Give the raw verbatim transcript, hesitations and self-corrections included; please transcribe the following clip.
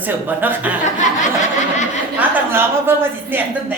เสิร์ฟก่อนเนาะค่ะ มาต้องลองมาเบิ่งว่าสิแซ่บจังได